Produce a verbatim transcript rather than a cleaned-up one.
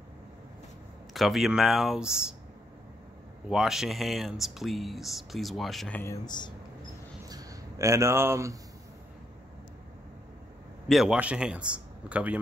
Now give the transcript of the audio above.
Cover your mouths. Wash your hands, please. Please wash your hands. And, um, yeah, wash your hands. Cover your